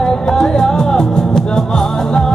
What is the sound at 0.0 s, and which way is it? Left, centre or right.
Music, centre.